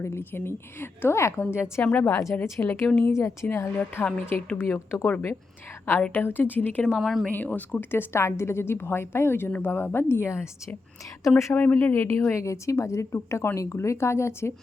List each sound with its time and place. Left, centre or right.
0.0 s a woman's voice: left
1.8 s a woman's voice: left
3.1 s a woman's voice: left
5.0 s a woman's voice: left
6.8 s a woman's voice: centre
7.3 s a woman's voice: left
11.5 s a woman's voice: left